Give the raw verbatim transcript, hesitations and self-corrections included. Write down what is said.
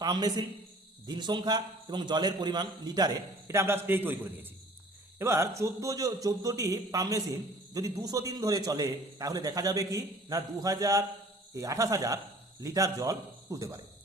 Pump machine, দিন সংখ্যা এবং জলের পরিমাণ লিটারে, এটা আমরা স্টেজ তৈরি করে নিয়েছি। এবার চোদ্দো চোদ্দোটি পাম্প মেশিন যদি দুশো দিন ধরে চলে, তাহলে দেখা যাবে কি না দু হাজার এই আঠাশ হাজার লিটার জল তুলতে পারে।